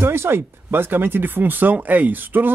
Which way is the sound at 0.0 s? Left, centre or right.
Right.